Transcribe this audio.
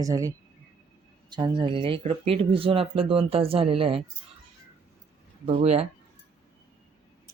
झाली, छान झालेली आहे. इकडं पीठ भिजून आपलं 2 तास झालेलं आहे. बघूया.